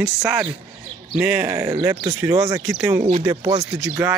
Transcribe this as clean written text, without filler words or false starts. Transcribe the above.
Gente sabe, né? Leptospirose, aqui tem o depósito de gás.